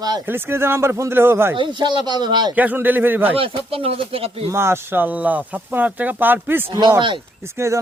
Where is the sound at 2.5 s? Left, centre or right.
Right.